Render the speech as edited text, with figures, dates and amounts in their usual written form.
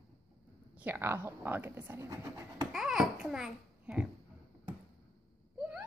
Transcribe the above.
Here, I'll get this out of your way. Oh, come on. Here.